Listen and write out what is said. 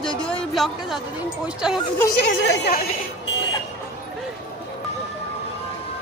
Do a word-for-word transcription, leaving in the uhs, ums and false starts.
যদিও এই ব্লগটা যতদিন পোস্ট হবে পুজো শেষ হয়ে যাবে।